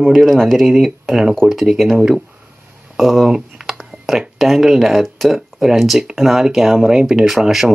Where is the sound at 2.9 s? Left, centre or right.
Centre.